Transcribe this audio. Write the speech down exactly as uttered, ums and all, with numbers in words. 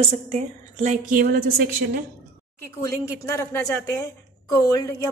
कर सकते हैं। लाइक ये वाला जो सेक्शन है कि कूलिंग कितना रखना चाहते हैं, कोल्ड या।